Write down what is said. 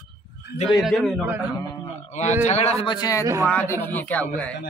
वहाँ झगड़ा से बचे हैं तो वहाँ देखिए क्या हुआ है।